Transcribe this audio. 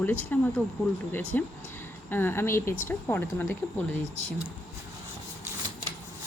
বলেছিলাম, হয়তো ভুল ঢুকেছে। আমি এই পেজটা পরে তোমাদেরকে বলে দিচ্ছি।